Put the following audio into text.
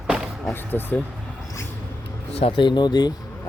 আসতেছে, সাথেই নদী।